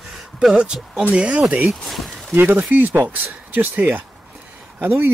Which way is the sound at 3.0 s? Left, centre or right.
Right.